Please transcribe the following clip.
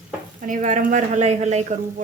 અને વારંવાર હલાઈ હલાઈ કરવું પડે.